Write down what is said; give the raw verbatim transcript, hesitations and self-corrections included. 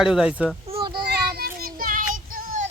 गाडीवर जायचं?